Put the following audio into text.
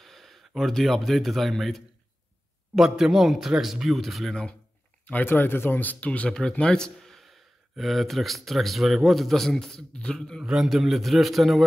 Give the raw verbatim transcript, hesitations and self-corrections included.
or the update that I made. But the mount tracks beautifully now. I tried it on two separate nights. Uh, tracks, tracks very good. It doesn't randomly drift anywhere.